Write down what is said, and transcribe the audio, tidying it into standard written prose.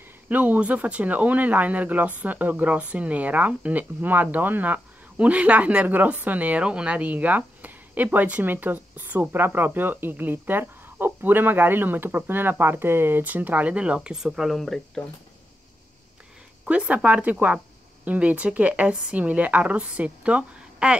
Lo uso facendo o un eyeliner grosso in nera, madonna, un eyeliner grosso nero, una riga, e poi ci metto sopra proprio il glitter, oppure magari lo metto proprio nella parte centrale dell'occhio sopra l'ombretto. Questa parte qua invece, che è simile al rossetto, è